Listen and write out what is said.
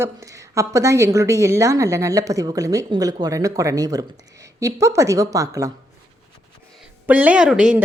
அப்போ தான் எங்களுடைய எல்லா நல்ல நல்ல பதிவுகளுமே உங்களுக்கு உடனுக்குடனே வரும். இப்போ பதிவை பார்க்கலாம். பிள்ளையாருடைய இந்த